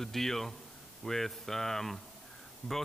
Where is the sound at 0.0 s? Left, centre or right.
Centre.